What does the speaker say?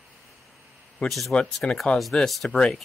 which is what's going to cause this to break.